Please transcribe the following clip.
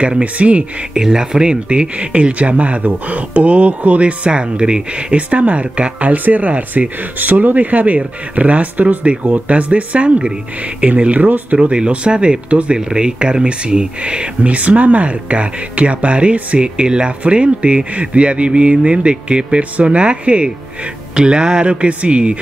Carmesí. En la frente, el llamado ojo de sangre. Esta marca, al cerrarse, solo deja ver rastros de gotas de sangre en el rostro de los adeptos del Rey Carmesí. Misma marca que aparece en la frente de adivinen de qué personaje. Claro que sí,